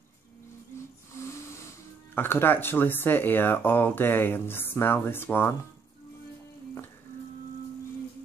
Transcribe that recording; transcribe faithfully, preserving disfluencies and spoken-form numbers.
I could actually sit here all day and just smell this one.